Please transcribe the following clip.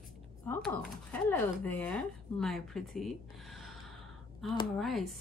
Oh, hello there, my pretty. All right.